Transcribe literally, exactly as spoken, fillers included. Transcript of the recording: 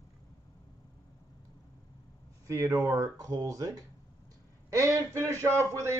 Theodore Kolzig. And finish off with a